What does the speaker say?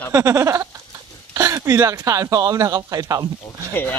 มีหลักฐานพร้อมนะครับ ใครทำ โอเค